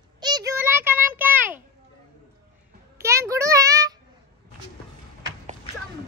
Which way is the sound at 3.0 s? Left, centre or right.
Centre.